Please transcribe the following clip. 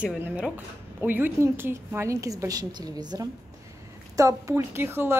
Красивый номерок, уютненький, маленький, с большим телевизором. Тапульки, холодильник.